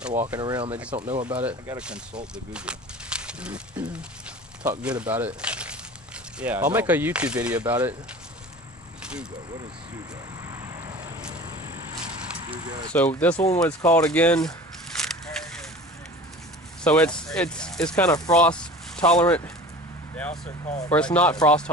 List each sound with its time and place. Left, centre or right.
0.3 s speech: centre
0.9 s speech: right
1.3 s speech: centre
9.0 s vehicle: centre
10.4 s vehicle: centre
12.9 s speech: centre
15.0 s a sound: centre
16.8 s speech: centre
20.9 s speech: centre